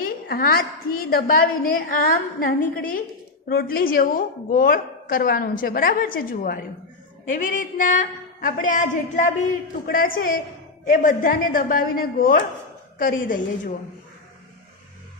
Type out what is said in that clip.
હાથથી દબાવીને આમ નાનીકડી રોટલી જેવું ગોળ કરવાનું છે, બરાબર છે? જુઓ, આ રહ્યું. એવી રીતના આપણે આ જેટલા બી ટુકડા છે એ બધાને દબાવીને ગોળ કરી દઈએ. જુઓ.